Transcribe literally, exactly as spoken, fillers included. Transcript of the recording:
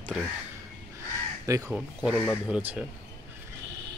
দেখুন করলা ধরেছে।